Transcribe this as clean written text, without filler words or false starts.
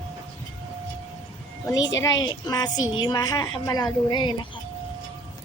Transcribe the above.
วันนี้จะได้มาสี่หรือมาห้าครับมารอดูได้เลยนะครับ